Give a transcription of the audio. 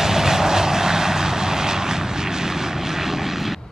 (no speech)